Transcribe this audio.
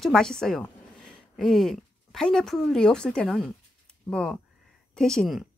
맛있어요. 이 파인애플이 없을 때는 뭐 대신.